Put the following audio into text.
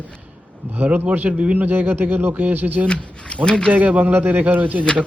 ভারতবর্ষের বিভিন্ন জায়গা থেকে লোকে এসেছেন। অনেক জায়গায় বাংলাতে লেখা রয়েছে, যেটা।